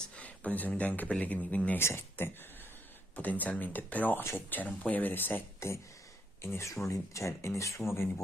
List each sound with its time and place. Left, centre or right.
0.1 s speech: left
1.8 s speech: left
3.2 s speech: left
5.6 s speech: left